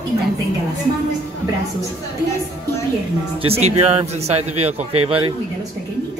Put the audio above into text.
Y mantenga las manos, brazos, pies y piernas. Just keep your arms inside the vehicle, okay, buddy? Cuide a los pequeñitos.